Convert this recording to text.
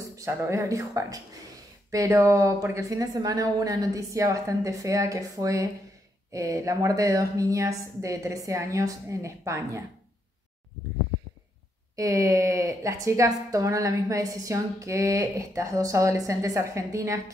Ya lo voy a averiguar. Pero porque el fin de semana hubo una noticia bastante fea que fue la muerte de dos niñas de 13 años en España. Las chicas tomaron la misma decisión que estas dos adolescentes argentinas.